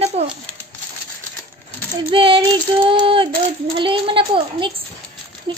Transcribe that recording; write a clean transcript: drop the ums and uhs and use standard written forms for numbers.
Na po. Ay, very good. O, haluin mo na po. Mix.